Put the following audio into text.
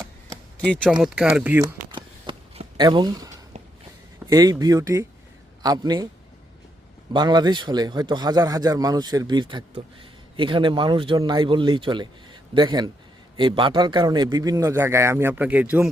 কি চমৎকার ভিউ! এবং এই ভিউটি আপনি বাংলাদেশ হলে হয়তো হাজার হাজার মানুষের ভিড় থাকতো, এখানে মানুষজন নাই বললেই চলে। দেখেন এই বাটার কারণে বিভিন্ন জায়গায় আমি আপনাকে জুম।